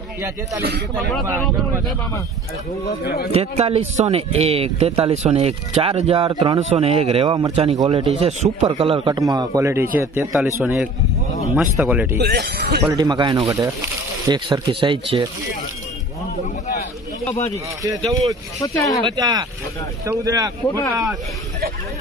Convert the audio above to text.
4301, 4301, 4301. રેવા મરચાની quality છે, super colour કટમાં quality છે. 4301, મસ્ત ક્વોલિટી, ક્વોલિટીમાં કાંઈ ન ઘટે, એક સરખી સાઈઝ છે. 14 50 14 1.